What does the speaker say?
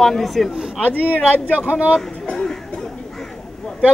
দিছিল। আজি ৰাজ্যখনত।